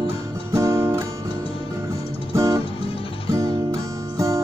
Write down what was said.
(no speech)